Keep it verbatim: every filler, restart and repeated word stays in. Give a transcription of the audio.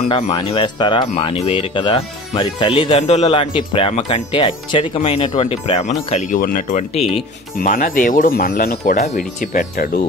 మానివేస్తారా? మానివేయరు కదా. మరి తల్లిదండ్రుల లాంటి ప్రేమ కంటే అత్యధికమైనటువంటి ప్రేమను కలిగి ఉన్నటువంటి మన దేవుడు మనలను కూడా విడిచిపెట్టడు.